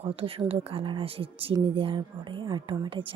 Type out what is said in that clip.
কত সুন্দর কালার আসে চিনি দেওয়ার পরে। আর টমেটো।